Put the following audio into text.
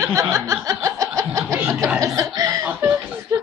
Guys.